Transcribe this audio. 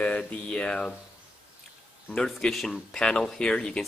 The notification panel here, you can